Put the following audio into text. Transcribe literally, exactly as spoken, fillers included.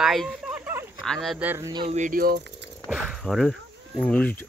Guys, another new video. अरे English.